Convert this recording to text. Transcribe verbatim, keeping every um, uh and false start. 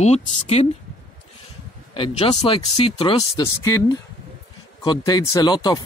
Wood skin. And just like citrus, the skin contains a lot of